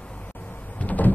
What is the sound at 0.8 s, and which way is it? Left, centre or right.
Power windows, left.